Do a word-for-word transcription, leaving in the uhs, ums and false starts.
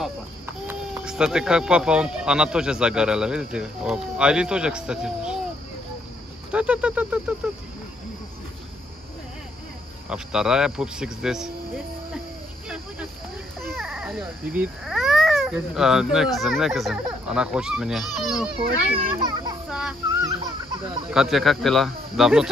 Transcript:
Кстати, как папа, он, она тоже загорела, видите? Вот. Айлин тоже, кстати. Та-та-та-та-та-та. А вторая пупсик здесь. Привет. А, ne kızım, ne kızım? Она хочет меня. Ну, хочет. Катя, как дела? Давно.